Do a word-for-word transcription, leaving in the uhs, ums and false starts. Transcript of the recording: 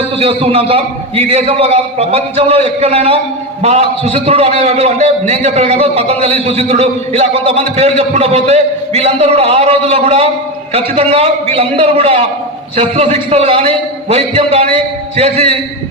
చేస్తూ చేస్తూ ఉన్నాం సార్. ఈ దేశంలో కాదు, ప్రపంచంలో ఎక్కడైనా మా సుచిత్రుడు అనేవాడు, అంటే నేను చెప్పాను కదా పతంజలి, సుచిత్రుడు, ఇలా కొంతమంది పేరు చెప్పుకుంటూ పోతే వీళ్ళందరూ కూడా ఆ రోజుల్లో కూడా ఖచ్చితంగా వీళ్ళందరూ కూడా శస్త్రచికిత్సలు కానీ వైద్యం కానీ చేసి.